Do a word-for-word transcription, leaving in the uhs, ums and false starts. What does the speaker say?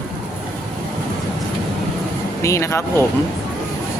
นี่นะครับผม